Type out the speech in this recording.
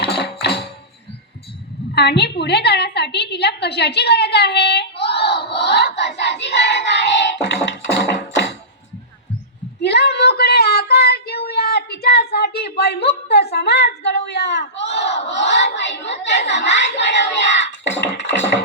आणि पुढे जाण्यासाठी तिला कशाची गरज आहे? हो, कशाची गरज आहे? तिला मोकळे आकाश देऊया, तिच्यासाठी भयमुक्त समाज घडवूया. हो, भयमुक्त समाज घडवूया.